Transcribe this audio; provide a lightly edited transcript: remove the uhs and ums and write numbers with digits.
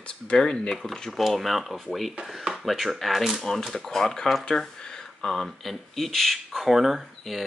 It's very negligible amount of weight that you're adding onto the quadcopter, and each corner